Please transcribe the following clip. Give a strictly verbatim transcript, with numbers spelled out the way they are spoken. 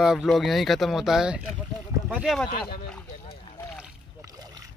Vlog यहीं ख़त्म होता है।